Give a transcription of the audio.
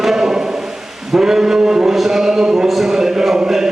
గోవులు, గోశాలలు, గోసేవలు ఎక్కడ ఉన్నాయి?